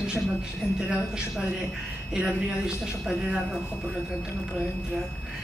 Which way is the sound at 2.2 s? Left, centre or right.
Centre.